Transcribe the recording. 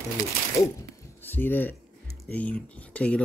Oh, see that? Then you take it.